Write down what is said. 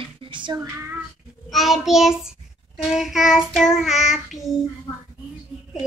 So happy. I feel so happy.